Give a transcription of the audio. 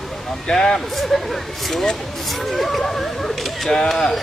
หอมแก้ม จุ๊บ จุ๊บจ้า